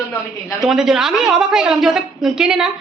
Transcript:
তোমাদের জন্য আমি অবাক হয়ে গেলাম যে ও তো কেনে না।